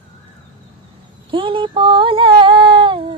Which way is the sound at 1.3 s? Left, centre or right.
Right.